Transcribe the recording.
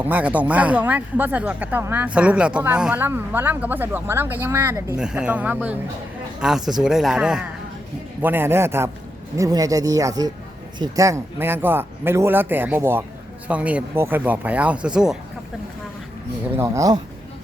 มากก็ต้องมา สะดวกมากบ่สะดวกก็ต้องมาค่ะ สรุปแล้วต้องมา เพราะว่าหมอลำก็บ่สะดวกหมอลำก็ยังมาเด้อเด็กก็ต้องมาเบิ่ง อ่ะสู้ๆได้หล่ะเด้อ ค่ะ บ่แน่เด้อถ้ามีผู้ใหญ่ใจดีอาจสิ10แท่งไม่งั้นก็ไม่รู้แล้วแต่บ่บอกช่วงนี้บ่ค่อยบอกไผเอาสู้ ขอบคุณค่ะ ๆนี่ครับพี่น้องเอา